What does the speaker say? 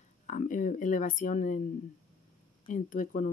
elevación en tu economía.